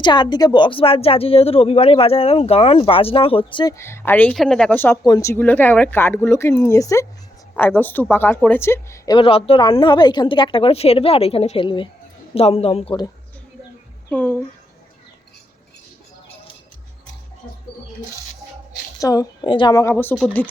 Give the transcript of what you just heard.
চারদিকে বক্স বাজছে, আজকে যেহেতু রবিবারের বাজার, একদম গান বাজনা হচ্ছে। আর এইখানে দেখো সব কঞ্চিগুলোকে একবার কাঠগুলোকে নিয়ে এসে একদম স্তূপাকার করেছে। এবার রদ্দ রান্না হবে, এইখান থেকে একটা করে ফেলবে আর এইখানে ফেলবে দম দম করে। চলো এই জামা কাপড় শুকুর দিতে।